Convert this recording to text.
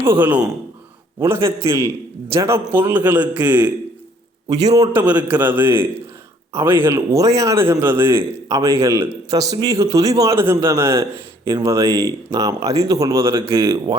உலகத்தில் ஜட பொருள்களுக்கு உயிரோட்டம் இருக்கிறது, அவைகள் உரையாடுகின்றது, அவைகள் தஸ்பீஹ் துதிபாடுகின்றன என்பதை நாம் அறிந்து கொள்வதற்கு.